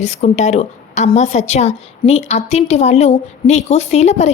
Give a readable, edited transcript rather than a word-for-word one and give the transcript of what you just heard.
తెలుసుకుంటారు. అమ్మ సత్య, నీ అత్తింటి వాళ్ళు నీకు శీల.